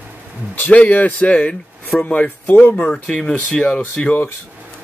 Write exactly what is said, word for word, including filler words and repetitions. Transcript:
J S N from my former team, the Seattle Seahawks.